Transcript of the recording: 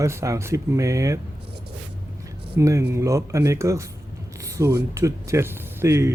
130 เมตร 1 ลบ อันนี้ก็ 0.74